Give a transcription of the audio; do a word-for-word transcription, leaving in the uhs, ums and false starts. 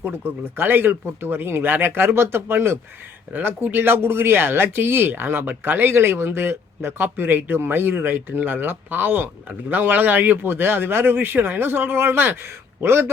கொடுக்கணும். கலைகள் பொறுத்த வரைக்கும் நீ வேறு கருமத்தை பண்ணு, அதெல்லாம் கூட்டிலாம் கொடுக்குறியா, எல்லாம் செய்யி. ஆனால் பட் கலைகளை வந்து இந்த காப்பி ரைட்டு மயிறு ரைட்டுன்னு அதெல்லாம் பாவம். அதுக்கு தான் உலகம் அழிய போகுது. அது வேறு விஷயம். நான் என்ன சொல்கிறேன்னா உலகத்தில்.